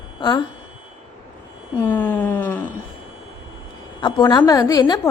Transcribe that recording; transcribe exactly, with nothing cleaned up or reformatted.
ஆ அப்போது நம்ம வந்து என்ன.